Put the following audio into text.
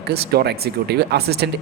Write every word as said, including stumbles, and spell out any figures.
Store executive, assistant.